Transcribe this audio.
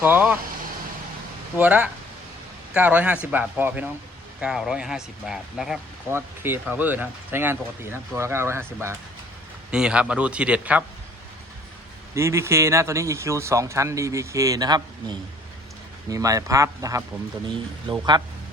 ขอ ตัวละ 950 บาทพอพี่น้อง 950 บาทนะครับคอร์ส K Power นะครับ ใช้งานปกตินะครับ ตัวละ 950 บาท นี่ครับ มาดูทีเด็ดครับ DBK นะ ตัวนี้ EQ 2 ชั้น DBK นะครับ นี่ มีไมค์พัดนะครับผมตัวนี้ low cut.